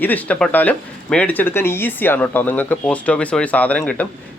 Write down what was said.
ഇത് ഇഷ്ടപ്പെട്ടാലും മേടിച്ചെടുക്കാൻ ഈസിയാണ് കേട്ടോ. നിങ്ങൾക്ക് പോസ്റ്റ് ഓഫീസ് വഴി സാധനം കിട്ടും.